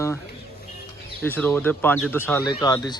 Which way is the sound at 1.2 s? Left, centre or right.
Centre.